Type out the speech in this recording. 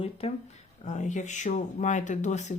Якщо маєте досвід.